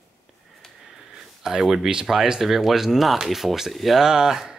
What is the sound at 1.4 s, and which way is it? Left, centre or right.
Speech, centre.